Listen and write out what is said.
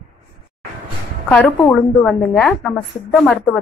கருப்பு உளுந்து வந்துங்க நம்ம சித்த மருத்துவ.